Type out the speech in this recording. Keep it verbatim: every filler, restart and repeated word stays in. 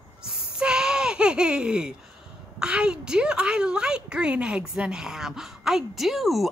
Say, I do. I like green eggs and ham. I do.